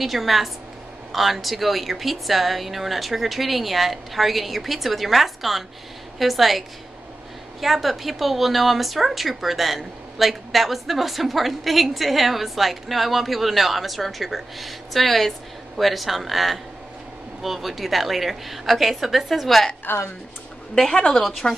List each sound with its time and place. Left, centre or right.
0.0 s speech: centre
7.6 s speech: centre
21.4 s speech: left